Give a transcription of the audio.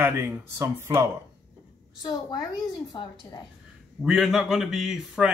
Adding some flour. So why are we using flour today? We are not going to be frying.